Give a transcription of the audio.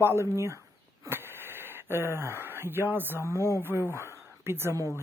Паливні. Я замовив під замовлення.